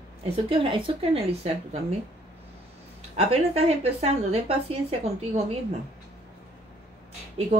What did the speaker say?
Eso hay que analizar tú también. Apenas estás empezando, ten paciencia contigo misma. Y con